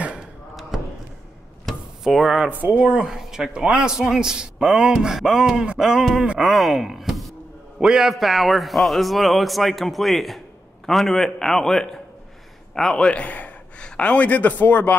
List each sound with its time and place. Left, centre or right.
0.0 s a sound: centre
1.7 s drawer open or close: centre
2.5 s a man's voice: centre
6.5 s a man's voice: centre; by 15.0 s left